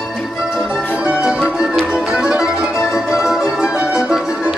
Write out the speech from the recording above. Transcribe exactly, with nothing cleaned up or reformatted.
(no speech)